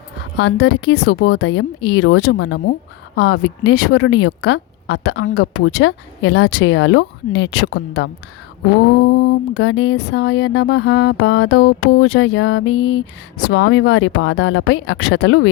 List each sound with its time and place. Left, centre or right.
0.3 s a woman's voice: left